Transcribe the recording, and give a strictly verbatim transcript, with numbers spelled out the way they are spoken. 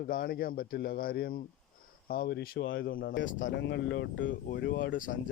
കാണിക്കാൻ പറ്റില്ല, കാര്യം ആ ഒരു ഇഷ്യൂ ആയതുകൊണ്ടാണ്. സ്ഥലങ്ങളിലോട്ട് ഒരുപാട് സഞ്ചാ.